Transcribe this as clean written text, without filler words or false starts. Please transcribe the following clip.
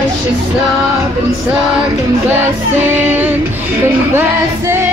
I should stop and start confessing, confessing.